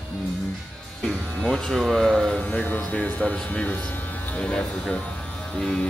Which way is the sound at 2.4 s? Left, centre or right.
Left.